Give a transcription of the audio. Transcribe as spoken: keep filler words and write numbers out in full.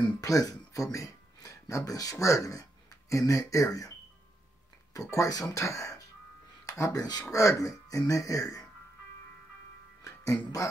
Pleasant for me. And I've been struggling in that area for quite some time. I've been struggling in that area. And by